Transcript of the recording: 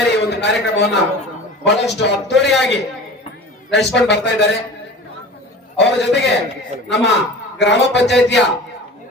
ಈ ಒಂದು ಕಾರ್ಯಕ್ರಮವನ್ನ ಬಹಳಷ್ಟು ಅದ್ದೂರಿಯಾಗಿ ನಡೆಸ್ಕೊಂಡು ಬರ್ತಾ ಇದ್ದಾರೆ. ಅವರ ಜೊತೆಗೆ ನಮ್ಮ ಗ್ರಾಮ ಪಂಚಾಯಿತಿಯ.